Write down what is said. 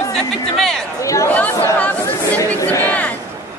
Specific demand. We also have a specific demand.